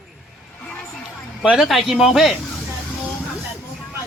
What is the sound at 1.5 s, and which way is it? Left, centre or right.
Speech, centre.